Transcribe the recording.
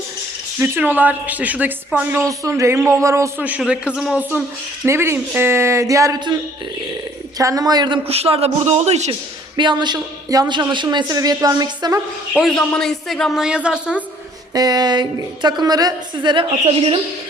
Lutinolar, işte şuradaki spangle olsun, rainbow'lar olsun, şuradaki kızım olsun, ne bileyim diğer bütün kendime ayırdığım kuşlar da burada olduğu için bir yanlış anlaşılmaya sebebiyet vermek istemem. O yüzden bana Instagram'dan yazarsanız takımları sizlere atabilirim.